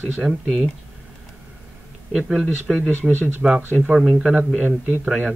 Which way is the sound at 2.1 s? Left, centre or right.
Centre.